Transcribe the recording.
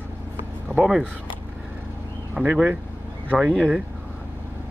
Tá bom, amigos? Amigo aí, joinha aí.